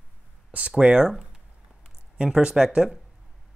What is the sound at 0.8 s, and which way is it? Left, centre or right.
Speech, centre.